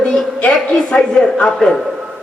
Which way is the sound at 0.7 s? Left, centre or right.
Left.